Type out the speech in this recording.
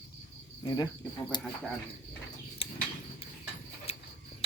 นี่เด้อเดี๋ยวผมไปหาจาน